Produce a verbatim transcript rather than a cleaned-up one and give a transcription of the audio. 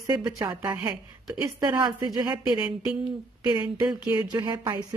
से बचाता है। तो इस तरह से जो है parenting parental care जो है पाइसेस।